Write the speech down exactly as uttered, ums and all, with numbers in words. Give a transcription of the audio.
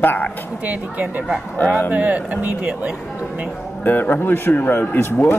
Back. He did, he gained it back rather immediately, didn't he? Uh, Revolutionary Road is worth.